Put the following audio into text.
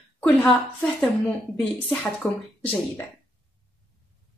كلها، فاهتموا بصحتكم جيدا.